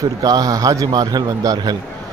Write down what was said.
ஹாஜிமார்கள் வந்தார்கள்.